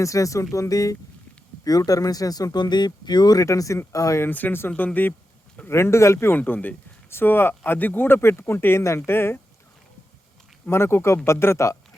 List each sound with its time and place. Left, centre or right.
0.0 s speech: left
3.4 s speech: left
4.2 s speech: left
6.3 s speech: left
10.7 s speech: left